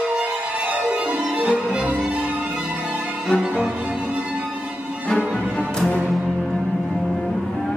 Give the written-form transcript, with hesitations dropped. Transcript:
(no speech)